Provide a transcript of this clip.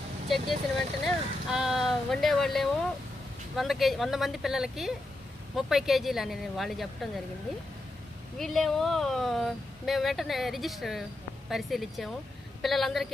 Check చేసిన వెంటనే వండే వాళ్ళేమో 100 మంది పిల్లలకి 30 కేజీలు అని వాళ్ళు చెప్పడం జరిగింది. వీళ్ళేమో మేము వెంటనే రిజిస్టర్ పరిశీలించాము. పిల్లలందరికీ.